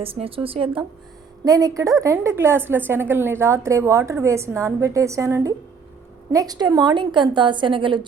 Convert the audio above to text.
చూసేద్దాం. నేను ఇక్కడ 2 గ్లాసుల శనగల్ని రాత్రే వాటర్ వేసి నానబెట్టేశానండి. Next day morning అంతా శనగలు.